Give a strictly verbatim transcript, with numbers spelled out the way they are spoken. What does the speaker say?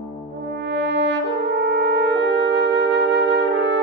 (no speech)